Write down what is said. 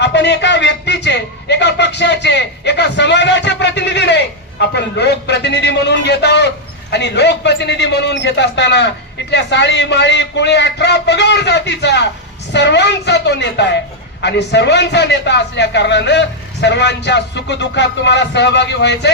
आपण एका व्यक्तीचे, एका पक्षाचे, एका समाजाचे प्रतिनिधी नाही, आपण लोकप्रतिनिधी म्हणून घेत आहोत. आणि लोकप्रतिनिधी म्हणून घेत असताना इथल्या साळी, माळी, कोळी, 18 पगड जातीचा सर्वांचा तो नेता आहे. आणि सर्वांचा नेता असल्या कारणानं सर्वांच्या सुखदुःखात तुम्हाला सहभागी व्हायचंय.